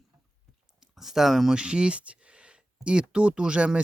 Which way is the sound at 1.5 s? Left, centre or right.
Right.